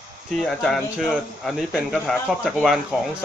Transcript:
ที่อาจารย์เชิด อันนี้เป็นคาถาครอบจักรวาลของ